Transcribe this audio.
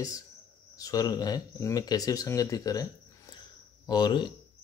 स्वर है उनमें कैसे विसंगति करें और।